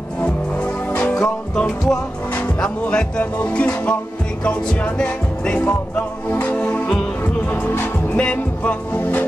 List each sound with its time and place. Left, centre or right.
0.2 s music: left
1.1 s music: centre
7.6 s music: left
8.2 s music: centre
8.9 s music: left